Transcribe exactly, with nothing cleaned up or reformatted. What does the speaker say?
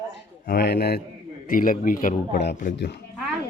હવે એને તિલક બી કરવું પડે આપણે જો.